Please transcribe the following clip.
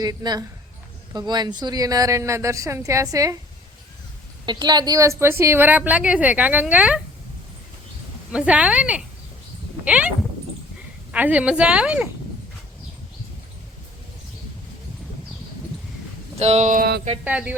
રીતના ભગવાન સૂર્યનારાયણના દર્શન થયા છે. એટલા દિવસ પછી વરાપ લાગે છે કા ગંગા? મજા આવે ને? હે, આજે મજા આવે ને? તો કેટલા દિવસ.